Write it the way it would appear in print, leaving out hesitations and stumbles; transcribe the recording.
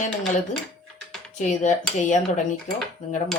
നിങ്ങളിത് ചെയ്യാൻ തുടങ്ങിക്കോ. നിങ്ങളുടെ.